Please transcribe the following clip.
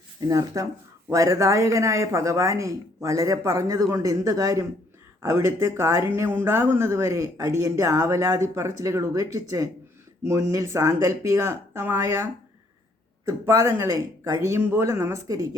എന്നർത്ഥം, വരദായകനായ ഭഗവാനെ വളരെ പറഞ്ഞതുകൊണ്ട് എന്ത് കാര്യം? അവിടുത്തെ കാരുണ്യം ഉണ്ടാകുന്നതുവരെ അടിയന്റെ ആവലാതി പറച്ചിലുകൾ ഉപേക്ഷിച്ച് മുന്നിൽ സാങ്കല്പികമായ തൃപ്പാദങ്ങളെ കഴിയും പോലെ നമസ്കരിക്കാം.